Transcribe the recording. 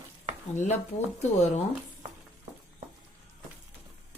நல்லா பூத்து வரும்.